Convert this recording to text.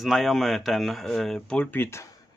Znajomy ten pulpit.